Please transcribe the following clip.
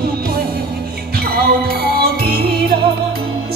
飞，偷偷美拢。